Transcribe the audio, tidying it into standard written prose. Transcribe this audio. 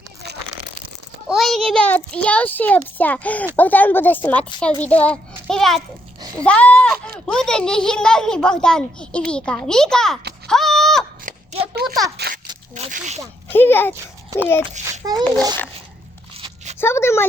Ой, ребят, я ошибся. Богдан буде зніматися у відео. Ребят, зараз буде легендарний Богдан і Віка. Віка! Ха! Я тут. Я тут. Привет, привет. Привет. Що будемо?